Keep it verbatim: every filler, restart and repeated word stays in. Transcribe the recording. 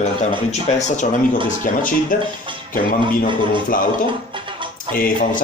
In realtà è una principessa, c'è un amico che si chiama Cid, che è un bambino con un flauto e fa un sacco.